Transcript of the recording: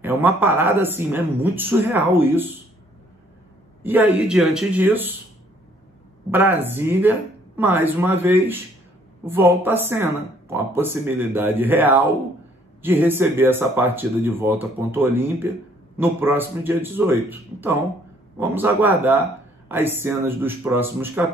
É uma parada assim, é muito surreal isso. E aí, diante disso, Brasília, mais uma vez, volta à cena, com a possibilidade real de receber essa partida de volta contra o Olímpia no próximo dia 18. Então, vamos aguardar as cenas dos próximos capítulos.